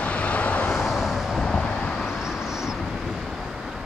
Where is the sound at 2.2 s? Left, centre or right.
Centre.